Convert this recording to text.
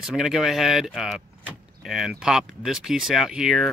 So I'm going to go ahead and pop this piece out here.